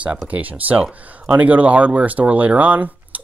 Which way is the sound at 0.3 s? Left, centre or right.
Right.